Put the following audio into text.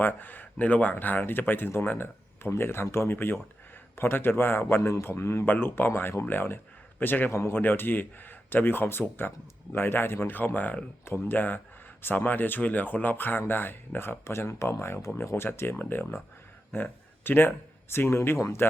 ว่าในระหว่างทางที่จะไปถึงตรงนั้นนะผมอยากจะทำตัวมีประโยชน์ เพราะถ้าเกิดว่าวันหนึ่งผมบรรลุเป้าหมายผมแล้วเนี่ยไม่ใช่แค่ผมคนเดียวที่จะมีความสุขกับรายได้ที่มันเข้ามา ผมจะสามารถที่จะช่วยเหลือคนรอบข้างได้นะครับ เพราะฉะนั้นเป้าหมายของผมยังคงชัดเจนเหมือนเดิมเนาะนะทีเนี้ยสิ่งหนึ่งที่ผมจะ